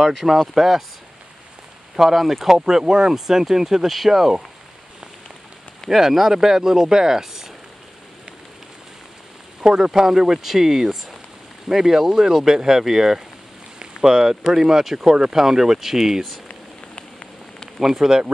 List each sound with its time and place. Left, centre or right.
0.1 s speech: centre
2.1 s speech: centre
2.4 s speech: centre
5.9 s speech: centre
9.6 s speech: centre
17.7 s speech: centre